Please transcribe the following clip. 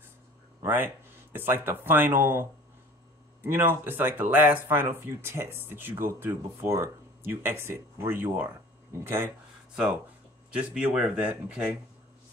Right? It's like the final, you know, it's like the last final few tests that you go through before you exit where you are, okay? So just be aware of that, okay?